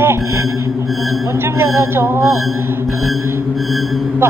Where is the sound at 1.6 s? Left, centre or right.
Right.